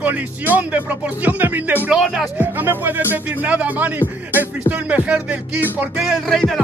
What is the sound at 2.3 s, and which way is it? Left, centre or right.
Speech, right.